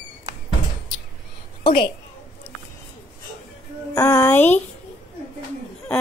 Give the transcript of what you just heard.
אוקיי. I.